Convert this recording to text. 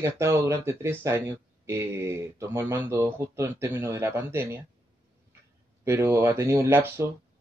Ha estado durante 3 años, tomó el mando justo en términos de la pandemia, pero ha tenido un lapso.